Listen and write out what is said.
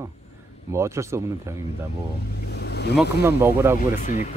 뭐 어쩔 수 없는 병입니다. 뭐 요만큼만 먹으라고 그랬으니까.